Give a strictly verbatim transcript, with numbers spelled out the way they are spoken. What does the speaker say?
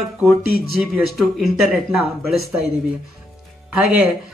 ಕೋಟಿ ಜಿ ಬಿಯಷ್ಟು ಇಂಟರ್ನೆಟ್ನ ಬಳಸ್ತಾ ಇದ್ದೀವಿ. ಹಾಗೆ.